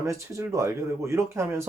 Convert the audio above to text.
체질도 알게 되고 이렇게 하면서.